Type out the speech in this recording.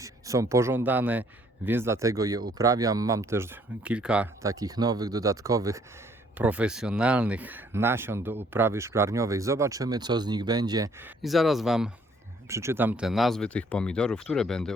Są pożądane, więc dlatego je uprawiam. Mam też kilka takich nowych, dodatkowych, profesjonalnych nasion do uprawy szklarniowej. Zobaczymy, co z nich będzie i zaraz Wam przeczytam te nazwy tych pomidorów, które będę